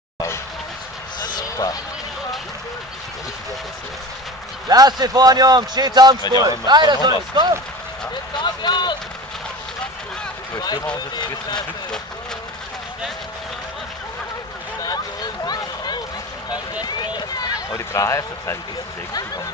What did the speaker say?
Super. Lass sie fahren, Jungs, schön zusammengespielt. Weiter so, komm! So, Stürmer uns jetzt gestern Glück gehabt. Aber die Praha erste Zeit ist sehr gut gegangen.